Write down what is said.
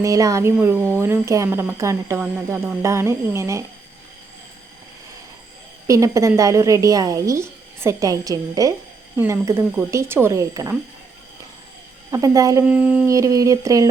ആവി മുഴുവനും ക്യാമറമക്കാണ് കേട്ടോ വന്നത്, അതുകൊണ്ടാണ് ഇങ്ങനെ. പിന്നെ ഇപ്പോൾ ഇതെന്തായാലും റെഡിയായി സെറ്റായിട്ടുണ്ട്. നമുക്കിതും കൂട്ടി ചോറ് കഴിക്കണം. അപ്പോൾ എന്തായാലും ഈ ഒരു വീഡിയോ ഇത്രയേ ഉള്ളൂ.